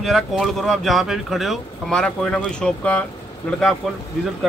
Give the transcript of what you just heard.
जरा कॉल करो, आप जहाँ पे भी खड़े हो, हमारा कोई ना कोई शॉप का लड़का आपको विजिट कर।